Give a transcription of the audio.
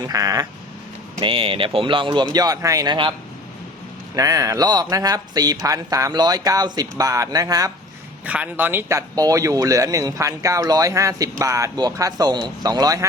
หา นี่เดี๋ยวผมลองรวมยอดให้นะครับ นะลอกนะครับ 4,390 บาทนะครับ คันตอนนี้จัดโปรอยู่เหลือ 1,950 บาท บวกค่าส่ง